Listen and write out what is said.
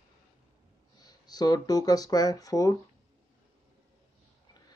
So 2 का square 4।